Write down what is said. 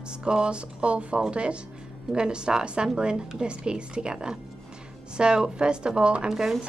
Scores all folded, I'm going to start assembling this piece together. So first of all, I'm going to